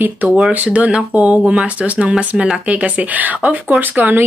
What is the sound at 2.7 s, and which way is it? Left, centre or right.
Speech, right.